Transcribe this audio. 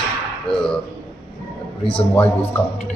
the reason why we've come today.